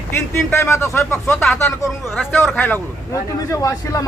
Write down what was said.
तीन तीन टाइम आता स्वयंपाक स्वतः हाताने करून रस्त्यावर खायला लागलो. तुम्ही जे वाशीला.